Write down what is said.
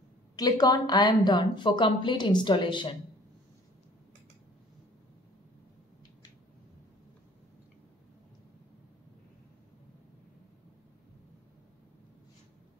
Click on I am done for complete installation.